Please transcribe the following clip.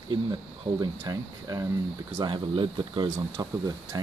In the holding tank, because I have a lid that goes on top of the tank.